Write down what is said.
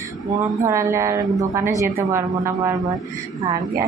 উনুন ধরালে আর দোকানে যেতে পারবো না বারবার। আর গ্যাস।